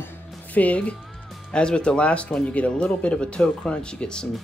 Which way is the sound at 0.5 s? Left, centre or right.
Left.